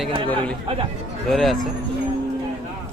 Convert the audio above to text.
কিন্তু গরুগুলি ধরে আছে।